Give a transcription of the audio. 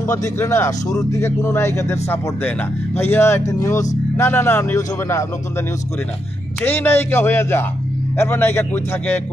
সাংবাদিকরা না শুরুর দিকে কোনো নায়িকাদের সাপোর্ট দেয় না। ভাইয়া একটা নিউজ, না না না নিউজ হবে না, নতুন নিউজ করি না। যেই নায়িকা হয়ে যা, এরপর নায়িকা কই থাকে।